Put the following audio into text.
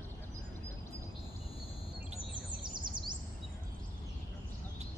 (no speech)